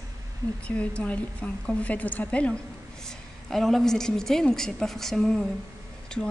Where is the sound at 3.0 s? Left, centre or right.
Centre.